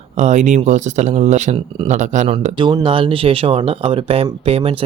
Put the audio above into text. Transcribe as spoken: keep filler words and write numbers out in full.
ഇനിയും കുറച്ച് സ്ഥലങ്ങളിൽ ഇലക്ഷൻ നടക്കാനുണ്ട്. ജൂൺ നാലിന് ശേഷമാണ് അവർ പേ പേയ്മെൻറ്റ്സ്.